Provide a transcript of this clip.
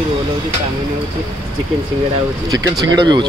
Roll ହେଉଛି, chowmein ହେଉଛି, chicken ସିଙ୍ଗଡ଼ା ହେଉଛି। ଚିକେନ ସିଙ୍ଗଡ଼ା ବି ହେଉଛି।